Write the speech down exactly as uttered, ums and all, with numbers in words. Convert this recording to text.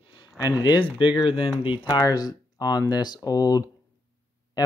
And it is bigger than the tires on this old F.